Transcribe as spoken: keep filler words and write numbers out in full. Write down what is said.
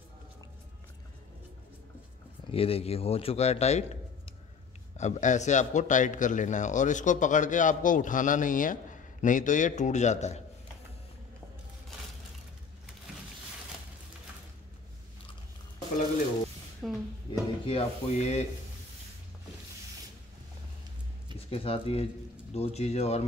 ये देखिए हो चुका है टाइट। अब ऐसे आपको टाइट कर लेना है और इसको पकड़ के आपको उठाना नहीं है, नहीं तो ये टूट जाता है। प्लग ले वो। ये देखिए आपको ये इसके साथ ये दो चीज़ें और।